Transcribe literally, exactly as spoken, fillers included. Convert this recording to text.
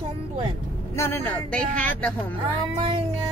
Home blend. No, no, no. They had the home blend. Oh my God.